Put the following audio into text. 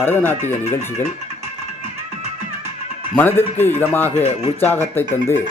பரதநாட்டிய நிகழ்ச்சிகள் மனதிற்கு இதமாக உற்சாகத்தை தந்து.